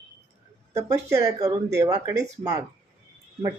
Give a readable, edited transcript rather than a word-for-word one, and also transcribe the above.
तपश्चर्या करून देवाकडेच माग.